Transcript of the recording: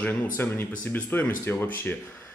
Ну, цену не по себестоимости, а вообще.